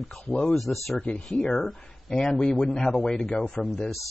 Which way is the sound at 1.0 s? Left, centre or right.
Centre.